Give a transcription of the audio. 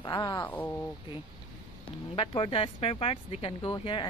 Ah, okay. But for the spare parts, they can go here.